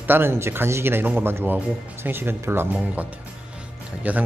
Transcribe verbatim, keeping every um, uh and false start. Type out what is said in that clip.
다른 이제 간식이나 이런 것만 좋아하고 생식은 별로 안 먹는 것 같아요. 자, 야생.